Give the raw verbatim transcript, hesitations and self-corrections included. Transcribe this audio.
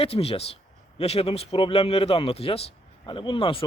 Etmeyeceğiz. Yaşadığımız problemleri de anlatacağız. Hani bundan sonra